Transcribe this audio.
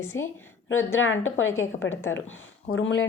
రుద్ర అంటూ పొలికేక పెడతారు. ఉరుములే.